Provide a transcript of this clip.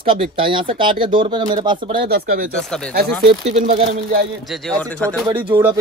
का बिकता है, यहाँ से काट के 2 रुपए का मेरे पास से पड़ेगा, 10 का बेचो। 10 का बेचो, हाँ। ऐसी सेफ्टी पिन वगैरह मिल जाएगी। जी, और दिखाते ऐसी छोटी बड़ी जोड़ा।